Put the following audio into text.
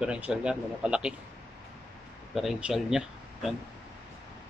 Differential niya, gano'ng kalaki. Differential niya. Yan.